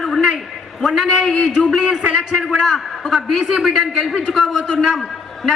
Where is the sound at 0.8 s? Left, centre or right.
Centre.